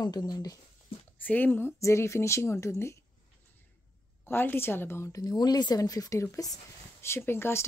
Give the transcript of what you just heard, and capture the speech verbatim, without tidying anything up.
ఉంటుందండి. Same zari finishing ఉంటుంది. Quality చాలా బాగుంటుంది. Only seven fifty rupees, shipping cost.